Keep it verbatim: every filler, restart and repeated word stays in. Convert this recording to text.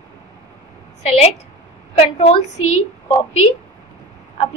Select, control C copy.